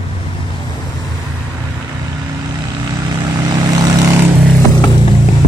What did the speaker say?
(no speech)